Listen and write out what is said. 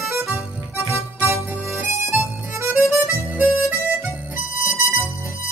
(no speech)